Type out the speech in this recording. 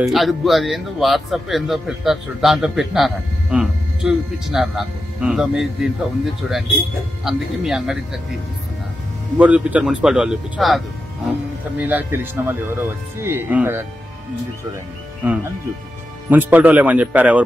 అది ఏందో వాట్సాప్ ఏందో పెడతారు చూడు, దాంట్లో పెట్టినారండి, చూపించినారు నాకు. మీ దీంట్లో ఉంది చూడండి, అందుకే మీ అంగడి తీపిస్తున్నారు. ఎవరు చూపించారు? మున్సిపాలిటీ వాళ్ళు చూపించారు? కాదు, ఇంకా మీలా తెలిసిన వాళ్ళు ఎవరో వచ్చి ఇక్కడ ఉంది చూడండి అని చూపించారు. మున్సిపాలిటీ వాళ్ళు ఏమని చెప్పారు? ఎవరు?